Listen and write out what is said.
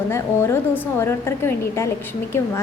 ഓരോ ദിവസവും ഓരോരുത്തർക്ക് വേണ്ടിയിട്ടാണ്. ലക്ഷ്മിക്കും.